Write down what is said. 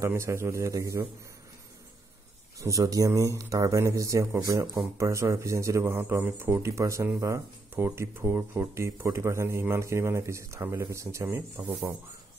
আমি চাইছোঁ যে দেখিছোঁ, যদি আমি turbine efficiency, compressor এফিচিয়েঞ্চিটো বঢ়াওঁ, তো আমি 40% বা 44, 40% সিমানখিনি মানে থাৰ্মেল এফিচিয়েঞ্চি আমি পাব পাৰোঁ।